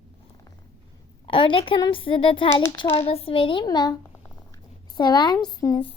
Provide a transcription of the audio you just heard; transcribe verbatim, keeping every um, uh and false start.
Ördek Hanım, size de terlik çorbası vereyim mi? Sever misiniz?